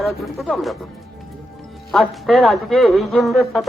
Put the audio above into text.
করার চেষ্টা আমরা করি। আর স্যার, আজকে এইচএমদের সাথে।